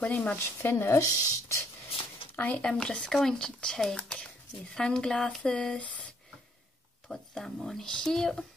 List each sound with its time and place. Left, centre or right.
0.0 s speech: left
0.6 s speech: left
0.9 s speech: left
2.3 s speech: left
2.6 s speech: centre
7.1 s speech: centre